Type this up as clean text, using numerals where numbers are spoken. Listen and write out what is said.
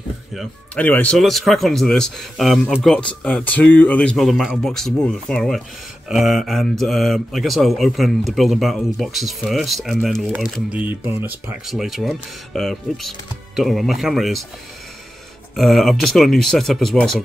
You know. Anyway, so let's crack on to this. I've got two of these Build and Battle boxes. Whoa, they're far away. And I guess I'll open the Build and Battle boxes first, and then we'll open the bonus packs later on. Oops, don't know where my camera is. I've just got a new setup as well, so I've